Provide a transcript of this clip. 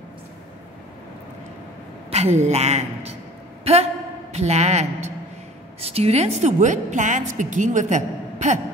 Plant. P, plant. Students, the word plants begin with a P.